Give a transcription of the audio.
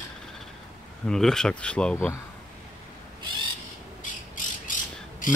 Hun rugzak te slopen.